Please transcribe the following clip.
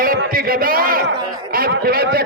तळपती गदा आज कुणाच्या.